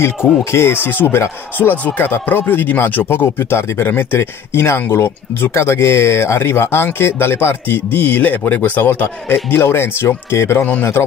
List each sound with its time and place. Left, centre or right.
0.0 s speech: left
10.6 s speech: left